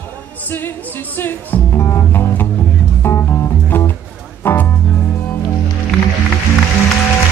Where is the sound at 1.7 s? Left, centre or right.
Left.